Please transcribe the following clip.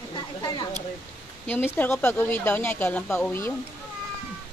Yung mister ko pag uwi daw niya, ikaw lang pa uwi yun.